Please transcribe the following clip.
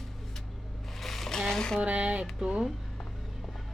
এরপরে একটু।